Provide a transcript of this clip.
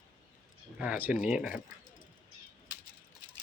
ผ้าเส้นนี้นะครับ